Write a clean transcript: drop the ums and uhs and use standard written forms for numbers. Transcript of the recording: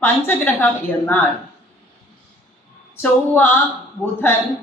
പഞ്ചഗ്രഹം എന്നാൽ ചൊവ്വ, ബുധൻ,